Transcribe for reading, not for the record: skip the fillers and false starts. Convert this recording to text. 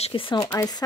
Que são as